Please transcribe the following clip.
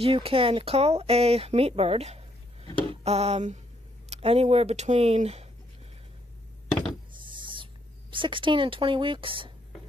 You can cull a meat bird anywhere between 16 and 20 weeks.